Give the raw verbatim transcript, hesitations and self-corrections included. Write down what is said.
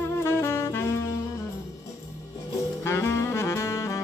(no speech)